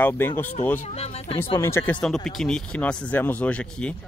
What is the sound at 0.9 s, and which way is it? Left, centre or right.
Speech, left.